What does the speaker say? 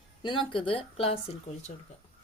ഇനി നമുക്കിത് ഗ്ലാസ്സിൽ ഒഴിച്ചു കൊടുക്കാം.